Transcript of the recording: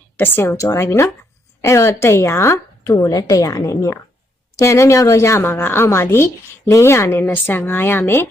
တဆင့်ကိုကျော်လိုက်ပြီနော်။အဲ့တော့100သူ့ကိုလည်း100နဲ့မြှောက်100နဲ့မြှောက်တော့ရမှာကအောက်မှာဒီ425ရမယ်။